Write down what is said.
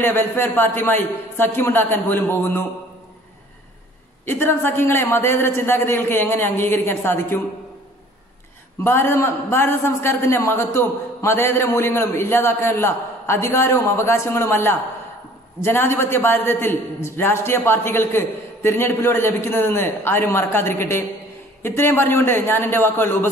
Welfare പാർട്ടിയുമായി സഖ്യമുണ്ടാക്കാൻ പോലും പോകുന്നു. ഇത്തരം സഖ്യങ്ങളെ മതേതര ചിന്താഗതികൾക്ക് എങ്ങനെ അംഗീകരിക്കാൻ സാധിക്കും? ഭാരത സംസ്കാരത്തിന്റെ മഹത്വവും മതേതര മൂല്യങ്ങളും ഇല്ലാതാക്കാനുള്ള അധികാരവും അവകാശങ്ങളുമല്ല ജനാധിപത്യ ഭാരതത്തിൽ രാഷ്ട്രീയ പാർട്ടികൾക്ക് തിരഞ്ഞെടുപ്പിലൂടെ ലഭിക്കുന്നതെന്ന് ആരും മറക്കാതിരിക്കട്ടെ. ഇത്രയും പറഞ്ഞുകൊണ്ട് ഞാൻ എന്റെ വാക്കുകൾ.